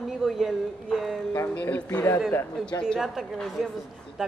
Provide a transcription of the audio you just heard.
Amigo y el También El pirata. El pirata que le decíamos.